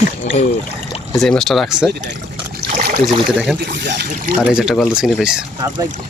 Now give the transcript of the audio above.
এই যে এই মাছটা রাখছে, এই যে ভিতরে দেখেন। আর এই যে একটা গলদা চিংড়ি পাইছে।